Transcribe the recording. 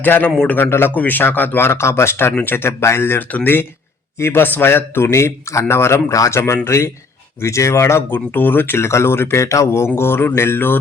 మధ్యాహ్నం 3 గంటలకు విశాఖ ద్వారకా బస్టాండ్ నుంచి అయితే బయలుదేరుతుంది. ఈ బస్ వయా తుని, అన్నవరం, రాజమండ్రి, విజయవాడ, గుంటూరు, చిలకలూరిపేట, ఒంగోలు, నెల్లూరు,